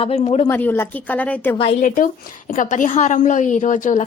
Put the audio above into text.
53 మరియు lucky colour అయితే violet. ఇక పరిహారంలో ఈ రోజు.